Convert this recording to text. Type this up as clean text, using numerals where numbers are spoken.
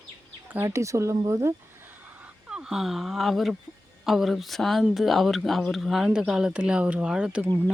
காட்டி சொல்லும்போது அவர் அவர் சார்ந்து அவர் அவர் வாழ்ந்த காலத்தில், அவர் வாழறதுக்கு.